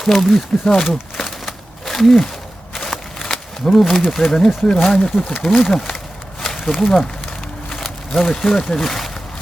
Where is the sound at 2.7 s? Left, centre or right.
Centre.